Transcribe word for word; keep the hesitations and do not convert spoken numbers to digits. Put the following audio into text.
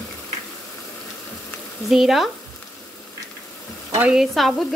ज़ीरा और ये साबुत।